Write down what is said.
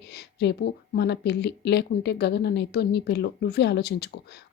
రేపు మన పెళ్ళి లేకుంటే గగన్ అన్నయ్యతో నీ పెళ్ళో నువ్వే ఆలోచించుకో.